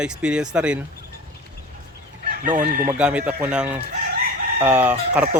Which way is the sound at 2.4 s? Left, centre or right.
Right.